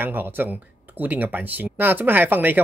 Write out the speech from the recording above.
哦，这种固定的版型。那这边还放了一颗。